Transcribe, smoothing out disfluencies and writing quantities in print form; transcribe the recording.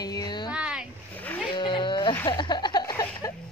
You? Bye.